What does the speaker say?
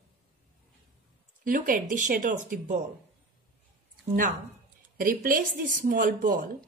Look at the shadow of the ball. Now, replace the small ball.